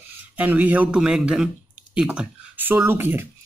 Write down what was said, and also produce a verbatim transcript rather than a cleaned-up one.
and we have to make them equal. So look here.